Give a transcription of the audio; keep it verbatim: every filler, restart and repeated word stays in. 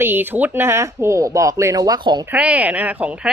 สี่ชุดนะคะโหบอกเลยนะว่าของแท้นะคะของแท้